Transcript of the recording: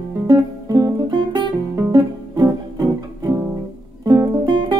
(no speech)